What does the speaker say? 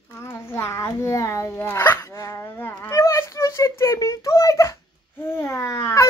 Eu acho que você tá meio doida.